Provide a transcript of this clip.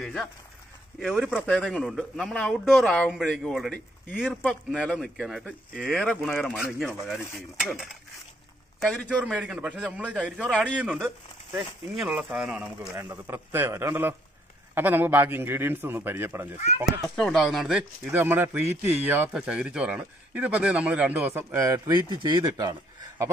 കഴിഞ്ഞാൽ ഒരു പ്രത്യേകതയും കൊണ്ടുണ്ട്, നമ്മൾ ഔട്ട്ഡോർ ആകുമ്പോഴേക്കും ഓൾറെഡി ഈർപ്പം നിലനിൽക്കാനായിട്ട് ഏറെ ഗുണകരമാണ് ഇങ്ങനെയുള്ള കാര്യം ചെയ്യുന്നത്. ഇതുണ്ടോ, ചകിരിച്ചോറ് മേടിക്കണ്ട, പക്ഷേ നമ്മൾ ചകിരിച്ചോറ് ആഡ് ചെയ്യുന്നുണ്ട്. ഇങ്ങനെയുള്ള സാധനമാണ് നമുക്ക് വേണ്ടത് പ്രത്യേകമായിട്ട്, കണ്ടല്ലോ. അപ്പോൾ നമുക്ക് ബാക്കി ഇൻഗ്രീഡിയൻസ് ഒന്ന് പരിചയപ്പെടാൻ ജസ്റ്റ്. ഓക്കെ, നഷ്ടം ഉണ്ടാകുന്നതാണ് ഇത് നമ്മുടെ ട്രീറ്റ് ചെയ്യാത്ത ചകിരിച്ചോറാണ്. ഇതിപ്പോൾ നമ്മൾ 2 ദിവസം ട്രീറ്റ് ചെയ്തിട്ടാണ്. അപ്പോൾ